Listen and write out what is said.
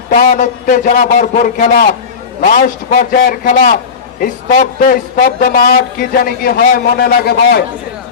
টান উত্তেজনা ভরপুর খেলা, লাস্ট পর্যায়ের খেলা, স্তব্ধ স্তব্ধ মাঠ, কি জানি কি হয়, মনে লাগে ভয়।